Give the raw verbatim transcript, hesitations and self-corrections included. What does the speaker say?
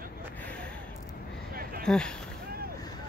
Ha.